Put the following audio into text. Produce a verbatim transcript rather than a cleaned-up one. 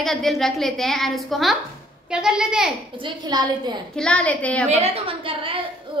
का दिल रख लेते हैं एंड उसको हम क्या कर लेते हैं, उसे खिला लेते हैं, खिला लेते हैं। मेरा तो मन कर रहा है।